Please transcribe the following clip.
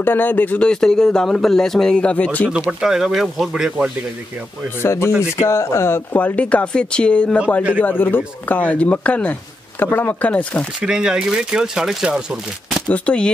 Cotton है, देख सकते हो इस तरीके से दामन पर लेस मिलेगी काफी अच्छी। दुपट्टा आएगा भैया बहुत बढ़िया क्वालिटी का, देखिए आप सर जी इसका क्वालिटी काफी अच्छी है। मैं क्वालिटी की बात करूँ तो कहाँ जी मक्खन है, कपड़ा मक्खन है इसका। इसकी रेंज आएगी भैया केवल 450 रुपये। दोस्तों ये।